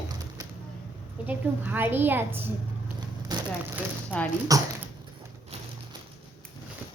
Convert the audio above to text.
এটা একটু ভারী আছে। এটা একটা শাড়ি।